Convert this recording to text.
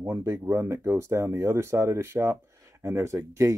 One big run that goes down the other side of the shop, and there's a gate.